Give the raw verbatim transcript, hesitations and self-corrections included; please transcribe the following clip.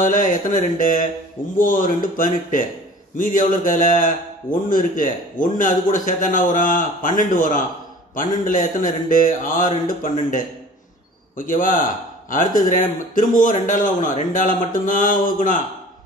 எத்தனை ரெண்டு? ஒம்பது ரெண்டு பதினெட்டு. மீதி எவ்வளோ இருக்குது அதில்? ஒன்று இருக்குது. ஒன்று அது கூட சேர்த்தா என்ன வரும்? பன்னெண்டு வரும். பன்னெண்டில் எத்தனை ரெண்டு? ஆறு ரெண்டு பன்னெண்டு. ஓகேவா? அடுத்தது திரும்பவும் ரெண்டால் தான் வகுக்கணும். ரெண்டால் மட்டும்தான் வகுக்கணும்.